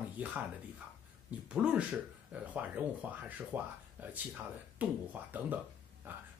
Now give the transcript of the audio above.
遗憾的地方。你不论是画人物画还是画其他的动物画等等啊。